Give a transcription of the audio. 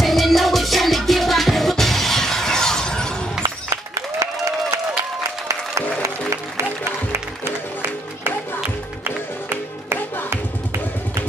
And always trying to give up.